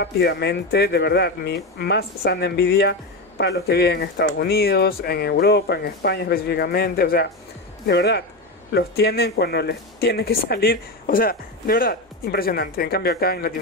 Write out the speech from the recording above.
Rápidamente, de verdad, mi más sana envidia para los que viven en Estados Unidos, en Europa, en España específicamente. O sea, de verdad, los tienen cuando les tiene que salir. O sea, de verdad, impresionante. En cambio acá en Latinoamérica